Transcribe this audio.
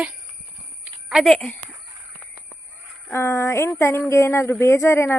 ಅದೇ ಎಂತ ನಿಮಗೆ ಏನಾದರೂ ಬೇಜಾರೇನಾದರೂ.